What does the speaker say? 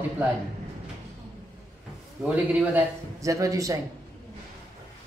Multiply nie. You all agree with that? Is that what you're saying?